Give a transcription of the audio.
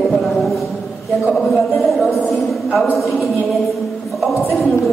Polaków. Jako obywatele Rosji, Austrii i Niemiec w obcych mundurach.